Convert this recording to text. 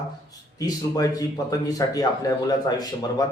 30 रुपयाची पतंगीसाठी आपल्या मुलाचं आयुष्य बर्बाद.